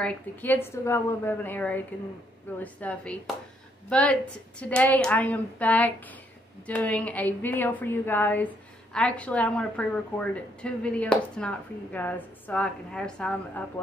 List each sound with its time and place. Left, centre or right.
0.0 s a woman's voice: centre